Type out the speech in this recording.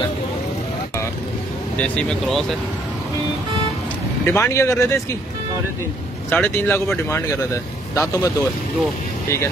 देसी में क्रॉस है। डिमांड क्या कर रहे थे इसकी? 3.5। 3.5 लाख रुपए डिमांड कर रहे थे। दांतों में दो है। दो। ठीक है।